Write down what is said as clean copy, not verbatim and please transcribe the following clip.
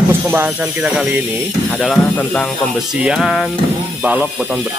Fokus pembahasan kita kali ini adalah tentang pembesian balok beton.